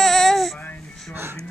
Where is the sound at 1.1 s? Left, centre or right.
Right.